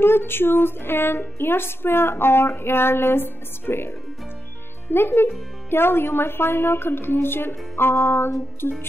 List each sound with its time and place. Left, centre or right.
0.0 s music: left
4.9 s music: left